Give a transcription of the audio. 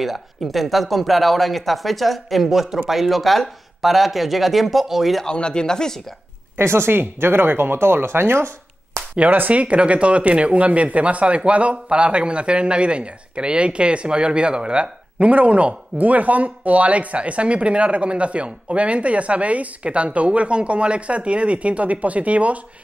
Intentad comprar ahora en estas fechas en vuestro país local para que os llegue a tiempo o ir a una tienda física. Eso sí, yo creo que como todos los años. Y ahora sí, creo que todo tiene un ambiente más adecuado para las recomendaciones navideñas. Creíais que se me había olvidado, ¿verdad? Número 1, Google Home o Alexa. Esa es mi primera recomendación. Obviamente ya sabéis que tanto Google Home como Alexa tienen distintos dispositivos.